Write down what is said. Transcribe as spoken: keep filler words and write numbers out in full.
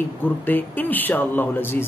गुर्दे इंशाअल्लाहुल अज़ीज़।